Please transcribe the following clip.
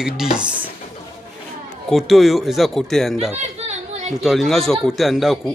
10. Kote oyo eza kote ya ndako. Moto alingi azwa kote ya ndako.